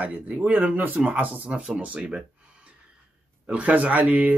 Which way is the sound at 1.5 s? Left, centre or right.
Centre.